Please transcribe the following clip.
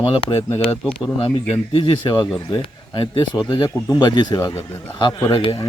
आम्हाला प्रयत्न करा तो करून आम्ही जनतेची सेवा करतो आहे आणि ते स्वतःच्या कुटुंबाची सेवा करतात, हा फरक आहे. आणि